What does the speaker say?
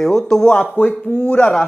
हो तो वो आपको एक पूरा रास्ता।